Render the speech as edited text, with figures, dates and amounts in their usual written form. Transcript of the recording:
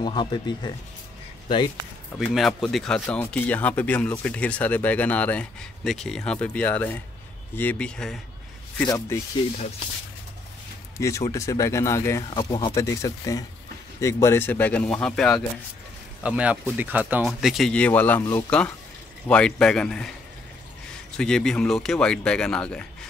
वहाँ पे भी है, राइट। अभी मैं आपको दिखाता हूँ कि यहाँ पे भी हम लोग के ढेर सारे बैगन आ रहे हैं। देखिए यहाँ पे भी आ रहे हैं, ये भी है। फिर आप देखिए इधर ये छोटे से बैगन आ गए हैं, आप वहाँ पे देख सकते हैं। एक बड़े से बैगन वहाँ पे आ गए हैं। अब मैं आपको दिखाता हूँ, देखिए ये वाला हम लोग का वाइट बैगन है। सो ये भी हम लोग के वाइट बैगन आ गए।